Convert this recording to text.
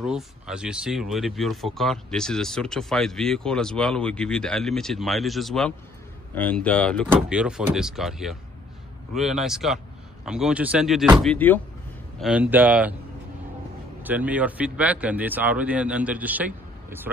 Roof, as you see, really beautiful car. This is a certified vehicle as well. We give you the unlimited mileage as well. And look how beautiful this car here. Really nice car. I'm going to send you this video and tell me your feedback. And it's already under the shade. It's